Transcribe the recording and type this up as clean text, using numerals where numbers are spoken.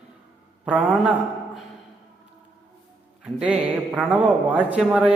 ప్రాణ అంటే ప్రణవ వాచ్యమరయ.